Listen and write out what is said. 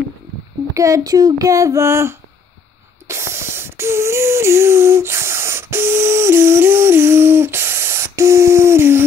Get together.